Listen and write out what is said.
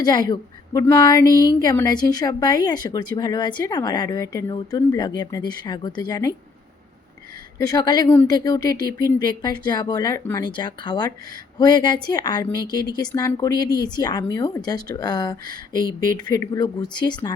যাই হোক, good morning, কেমন আছেন সবাই? আশা করছি ভালো আছেন। আমার আরও একটা নতুন ব্লগে আপনাদের স্বাগত জানাই। তো সকালে ঘুম থেকে উঠে টিফিন ব্রেকফাস্ট যা বলার মানে যা খাওয়ার হয়ে গেছে। আর মেয়েকে এদিকে স্নান করিয়ে দিয়েছি, আমিও জাস্ট এই বেড ফেডগুলো গুছিয়ে স্নান।